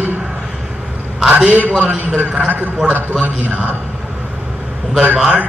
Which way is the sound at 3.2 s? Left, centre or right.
Right.